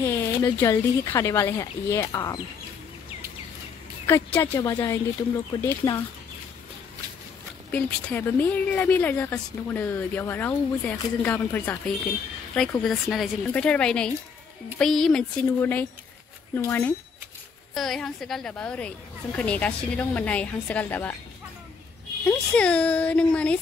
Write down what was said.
हम लोग जल्दी ही खाने वाले हैं ये आम। कच्चा चबा जाएंगे तुम लोग को देखना। बेल फिथाइयाबो मेरला मेरला जागासिनो दङ नै बेयावहाय रावबो जायाखै, जों गाबोनफोर जाफैगोन। रायख' गोजासो नालाय जों मोनफैथारबाय नै बै मोनसे नुहुरनाय न'आनो। ओइ हांसो गालदाबा ओरै जोंखौ नेगासिनो दंमोन नै हांसो गालदाबा। हांसो नों मानो।